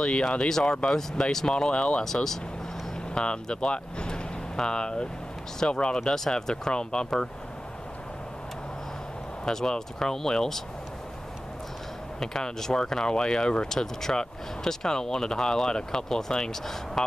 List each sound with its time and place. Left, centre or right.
0.0 s speech: left
1.5 s speech: left
3.2 s speech: left
6.0 s speech: centre
9.4 s speech: centre
12.2 s speech: centre